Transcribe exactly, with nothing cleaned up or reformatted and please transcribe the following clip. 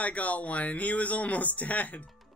I got one, and he was almost dead.